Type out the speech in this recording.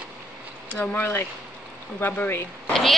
They're more like rubbery. If you